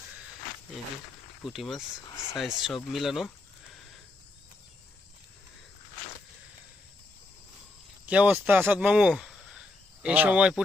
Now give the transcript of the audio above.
এই যে পুঁটি মাছ সাইজ সব মিলানো। কি অবস্থা আসাদ মামু, এই সময়?